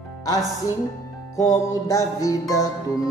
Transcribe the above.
assim como da vida do